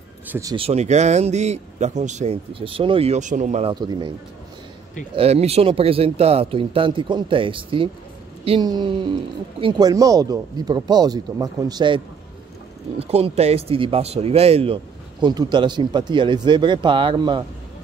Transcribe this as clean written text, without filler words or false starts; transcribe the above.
Se ci sono i grandi la consenti, se sono io sono un malato di mente. Sì. Mi sono presentato in tanti contesti in quel modo, di proposito, ma con contesti di basso livello, con tutta la simpatia, le Zebre Parma.